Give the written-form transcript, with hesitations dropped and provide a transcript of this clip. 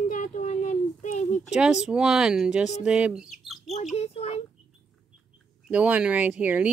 That one and baby chicken. Just one, just the What, this one? The one right here.